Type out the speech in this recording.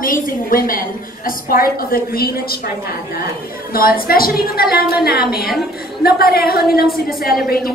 Amazing women as part of the Greenwich Barkada. No, especially nung nalaman namin na pareho nilang sineselebrate yung